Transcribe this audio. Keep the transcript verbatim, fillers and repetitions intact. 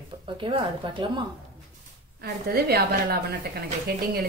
ஓகேவா? அது பார்க்கலாமா? அடுத்தது வியாபார லாப நட்ட கணக்கு. ஹெட்டிங்.